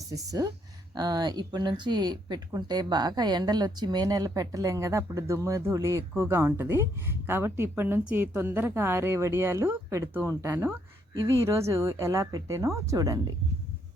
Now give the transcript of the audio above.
ఇప్పటి నుంచి పెట్టుకుంటే బాగా ఎండలు వచ్చి మే నెల పెట్టలేం కదా, అప్పుడు దుమ్ము ధూళి ఎక్కువగా ఉంటుంది. కాబట్టి ఇప్పటి నుంచి తొందరగా ఆరే వడియాలు పెడుతూ ఉంటాను. ఇవి ఈరోజు ఎలా పెట్టానో చూడండి.